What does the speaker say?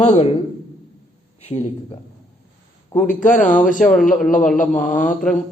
ശീലിക്കുക. കുടിക്കാൻ ആവശ്യമുള്ള വെള്ളം മാത്രം.